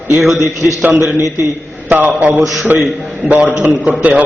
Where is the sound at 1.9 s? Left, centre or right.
Right.